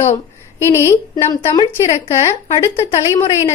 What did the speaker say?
இனி நம் தமிழ் சிறக்க அடுத்த தலைமுறையினர்.